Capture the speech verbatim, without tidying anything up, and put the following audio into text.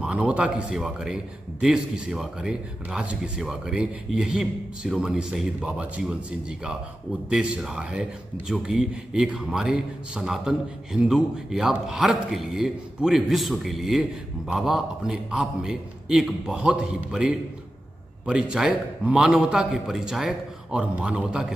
मानवता की सेवा करें, देश की सेवा करें, राज्य की सेवा करें। यही शिरोमणि शहीद बाबा जीवन सिंह जी का उद्देश्य रहा है, जो कि एक हमारे सनातन हिंदू या भारत के लिए, पूरे विश्व के लिए बाबा अपने आप में एक बहुत ही बड़े परिचायक, मानवता के परिचायक और मानवता के।